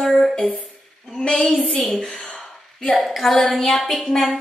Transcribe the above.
Is amazing. Lihat colornya, pigmented.